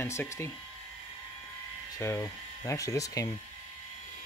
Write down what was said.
1060. So actually this came.